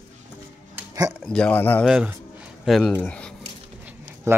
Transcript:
Ya van a ver la